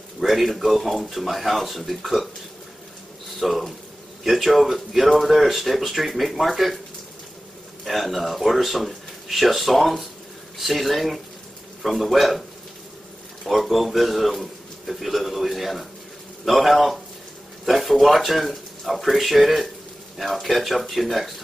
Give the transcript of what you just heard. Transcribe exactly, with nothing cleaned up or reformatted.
Ready to go home to my house and be cooked. So get you over, get over there at Staple Street Meat Market and uh, order some Chaisson seasoning from the web, or go visit them if you live in Louisiana. No how, thanks for watching. I appreciate it, and I'll catch up to you next time.